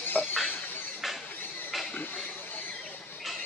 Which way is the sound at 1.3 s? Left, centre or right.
Left.